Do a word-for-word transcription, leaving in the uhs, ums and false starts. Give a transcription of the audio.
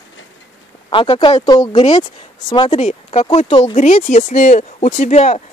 А какая толк греть? Смотри, какой толк греть, если у тебя.